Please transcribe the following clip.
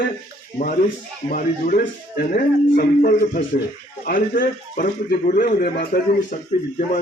મારી જોડે એને સંપર્ક થશે. આ રીતે પરમ પૂજ્ય ગુરુદેવ અને માતાજીની શક્તિ વિદ્યમાન.